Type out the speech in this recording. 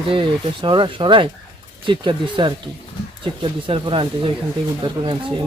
যে এটা সরাই চিৎকার দিচ্ছে আর কি, চিৎকার দিচ্ছার পরে আনতে যে ওইখান থেকে উদ্ধার করে আনছি।